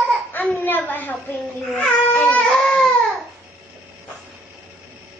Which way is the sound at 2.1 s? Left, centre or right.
Centre.